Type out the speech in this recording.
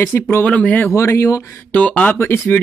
ऐसी प्रॉब्लम है हो रही हो तो आप इस वीडियो।